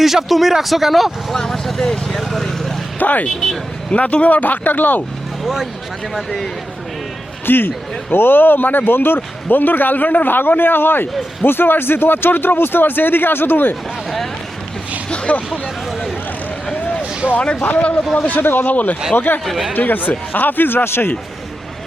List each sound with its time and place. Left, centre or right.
0.0 s speech: centre
3.0 s speech: left
5.4 s a sound: centre
6.1 s speech: centre
7.4 s speech: left
15.1 s speech: left
17.0 s a sound: right
17.6 s speech: left
19.1 s speech: left
19.5 s speech: centre
19.7 s speech: left